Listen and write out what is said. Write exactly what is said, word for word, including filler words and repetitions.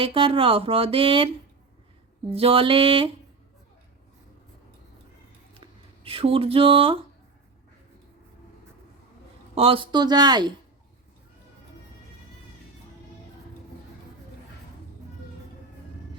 একার র, হ্রদের জলে সূর্য অস্ত যায়।